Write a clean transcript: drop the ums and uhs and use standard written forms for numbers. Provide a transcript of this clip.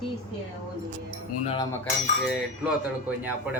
ઉનાળામાં, કારણ કે એટલો તડકો ત્યાં પડે.